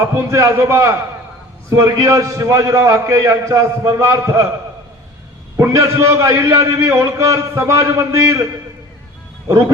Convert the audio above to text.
बापूंचे आजोबा स्वर्गीय शिवाजीराव हाके यांच्या स्मरणार्थ पुण्यश्लोक अहिल्यादेवी होळकर समाज मंदिर.